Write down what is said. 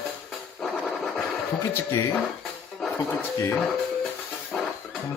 토끼 찍기. 토끼 찍기.